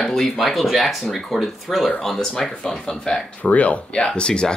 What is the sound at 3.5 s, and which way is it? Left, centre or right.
Speech, left.